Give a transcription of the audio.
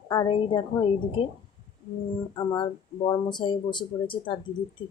আর এই দেখো এইদিকে আমার বরমশাইও বসে পড়েছে তার দিদির থেকে।